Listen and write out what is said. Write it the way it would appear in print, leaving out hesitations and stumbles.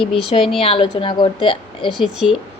বিষয় নিয়ে আলোচনা করতে এসেছি।